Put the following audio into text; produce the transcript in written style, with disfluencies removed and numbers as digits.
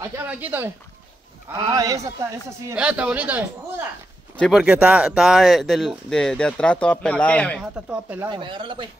Aquí blanquita, ve. Ah, esa sí. Esa está bonita, ve. Sí, porque está de atrás toda pelada. Ajá, está toda pelada. Agárrala, pues.